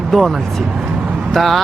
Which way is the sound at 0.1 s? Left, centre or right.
Centre.